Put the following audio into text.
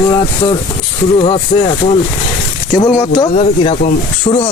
তো শুরু হচ্ছে এখন, কেবলমাত্র বোঝা যাবে কিরকম শুরু।